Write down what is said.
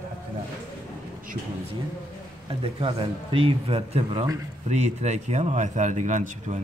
حتى لا تشوفون زين. عندك هذا ال prevertebral، pretracheal، وهاي thyroid gland شفتوها.